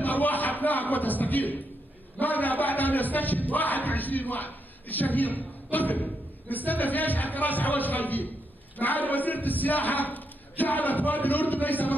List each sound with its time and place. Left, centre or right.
0.0 s a man's voice: left